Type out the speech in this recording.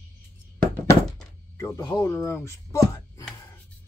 Drilled the hole in the wrong spot.